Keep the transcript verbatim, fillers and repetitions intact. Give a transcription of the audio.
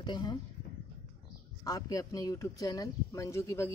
हैं आपके अपने यूट्यूब चैनल मंजू की बगीचा।